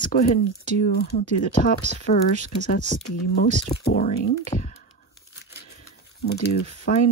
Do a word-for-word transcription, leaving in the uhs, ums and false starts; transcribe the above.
Let's go ahead and do, we'll do the tops first because that's the most boring. We'll do fine.